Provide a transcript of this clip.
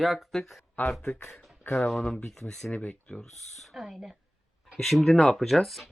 Yaktık. Artık karavanın bitmesini bekliyoruz. Aynen. Şimdi ne yapacağız?